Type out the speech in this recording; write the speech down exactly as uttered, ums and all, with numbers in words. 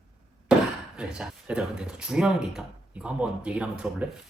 아, 그래, 자, 얘들아, 근데 더 중요한 게 있다. 이거 한번 얘기를 한번 들어볼래?